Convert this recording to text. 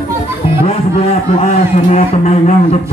Ya, segera doa semua pemainnya untuk.